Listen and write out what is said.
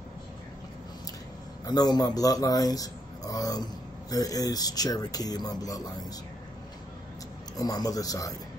I know in my bloodlines, there is Cherokee in my bloodlines on my mother's side.